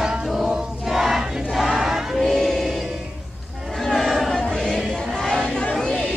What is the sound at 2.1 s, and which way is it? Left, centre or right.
Choir, centre.